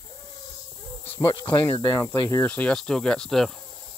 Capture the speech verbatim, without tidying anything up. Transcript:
It's much cleaner down through here. See, I still got stuff.